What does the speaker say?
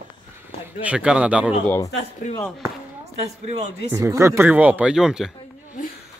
Шикарная дорога была бы. Стас, привал. Стас, привал. 2 секунды. Как привал? Пойдемте.